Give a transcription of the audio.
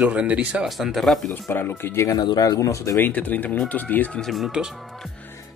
Los renderiza bastante rápidos para lo que llegan a durar algunos de 20, 30 minutos, 10, 15 minutos.